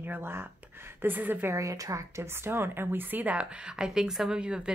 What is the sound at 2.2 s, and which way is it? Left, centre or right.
A woman's voice, right.